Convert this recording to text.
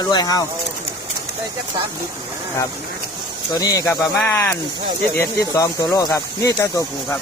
รวยเฮา ได้จัก30 ครับ ตัวนี้ก็ประมาณ11 12ตัวโลครับ นี่แต่ตัวผู้ครับ